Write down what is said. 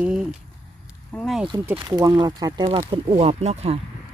ข้างในเพิ่นจะกวงล่ะค่ะ แต่ว่าเพิ่นอวบเนาะค่ะ